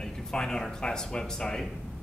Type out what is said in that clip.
You can find on our class website.